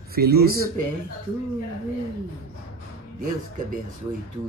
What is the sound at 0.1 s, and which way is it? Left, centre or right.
Speech, right.